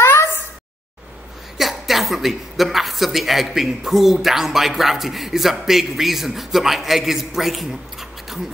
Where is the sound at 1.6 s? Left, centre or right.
Centre.